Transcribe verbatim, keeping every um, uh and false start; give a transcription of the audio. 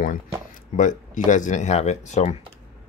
One, but you guys didn't have it, so.